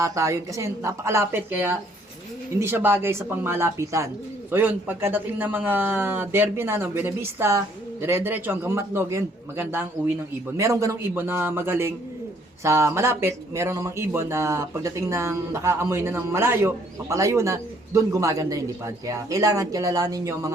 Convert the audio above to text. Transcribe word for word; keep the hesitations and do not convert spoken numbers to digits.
Ata yun kasi napakalapit kaya hindi siya bagay sa pangmalapitan. So yun, pagkadating ng mga derby na ng Buenavista, dire-diretso hanggang Matnog, yun, maganda ang uwi ng ibon. Merong ganong ibon na magaling sa malapit, meron namang ibon na pagdating ng nakaamoy na ng malayo, papalayo na, doon gumaganda yung lipad. Kaya kailangan kilalanin nyo ang mga